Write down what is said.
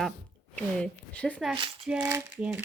16, więc.